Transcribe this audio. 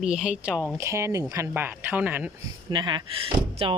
บีให้จองแค่ 1,000 บาทเท่านั้นนะคะ จ